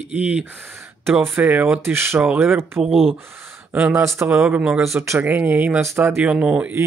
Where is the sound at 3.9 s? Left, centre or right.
Right.